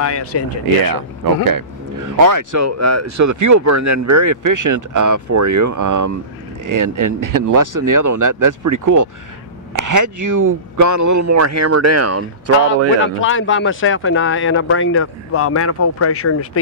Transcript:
IS engine. Yeah. Yes, okay. Mm-hmm. All right. So the fuel burn then very efficient for you, and less than the other one. That's pretty cool. Had you gone a little more hammer down, throttle in? When I'm flying by myself and I bring the manifold pressure and the speed.